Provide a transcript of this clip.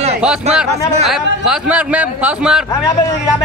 First mark, first mark ma'am, first mark.